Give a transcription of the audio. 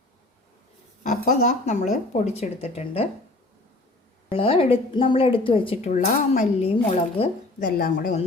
അപ്പോൾ ഇതാ നമ്മൾ പൊടിച്ചെടുത്തിട്ടുണ്ട്. നമ്മൾ എടുത്തു വെച്ചിട്ടുള്ള മല്ലി, മുളക് ഇതെല്ലാം കൂടെ ഒന്ന്